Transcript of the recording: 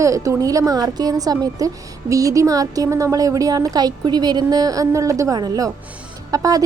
തുണിയിൽ മാർക്ക് ചെയ്യുന്ന സമയത്ത് വീതി മാർക്ക് ചെയ്യുമ്പോൾ നമ്മൾ എവിടെയാണ് കൈക്കുഴി വരുന്നത് എന്നുള്ളത് വേണമല്ലോ. അപ്പോൾ.